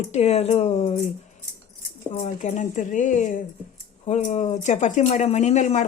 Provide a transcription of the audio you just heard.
ಅದು ಏನಂತೀರಿ, ಚಪಾತಿ ಮಾಡೋ ಮಣಿ ಮೇಲೆ.